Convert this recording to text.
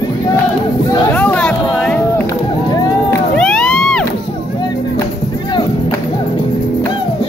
Go, white boy.